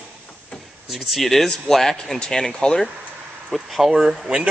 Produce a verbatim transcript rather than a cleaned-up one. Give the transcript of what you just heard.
As you can see, it is black and tan in color with power windows.